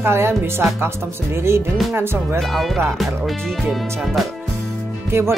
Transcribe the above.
Kalian bisa custom sendiri dengan software Aura ROG Gaming Center. Keyboard.